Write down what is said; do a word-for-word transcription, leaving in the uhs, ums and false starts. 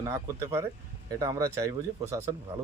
না করতে পারে, এটা আমরা চাইবো যে প্রশাসন ভালো।